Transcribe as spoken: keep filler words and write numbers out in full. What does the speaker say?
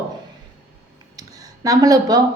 നമ്മളിപ്പോൾ.